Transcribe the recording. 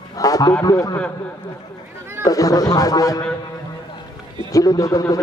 हार्दिक जिलो देवघर।